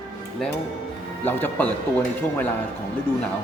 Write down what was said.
แล้วเราจะเปิดตัวในช่วงเวลาของฤดูหนาว